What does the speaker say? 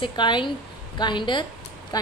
Kind, kinder.